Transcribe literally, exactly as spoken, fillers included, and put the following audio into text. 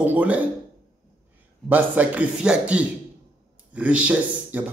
Congolais basacrifiaki richesse ya.